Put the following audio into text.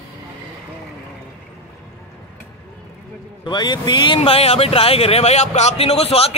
तो भाई ये तीन भाई यहाँ पे ट्राई कर रहे हैं। भाई आप तीनों को स्वाद।